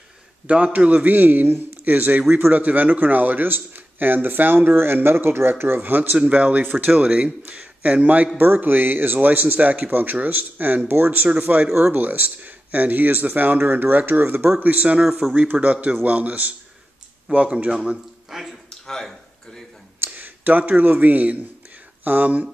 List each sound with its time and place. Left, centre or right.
0.7 s speech: right
5.8 s speech: right
6.9 s a man's voice: right
8.4 s a man's voice: right
15.0 s speech: centre
15.3 s a man's voice: right
18.3 s speech: centre
18.9 s a sound: centre
20.1 s speech: right